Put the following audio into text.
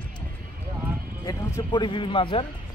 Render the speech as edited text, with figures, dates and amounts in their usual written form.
এটা হচ্ছে পরিবিবির মাজার।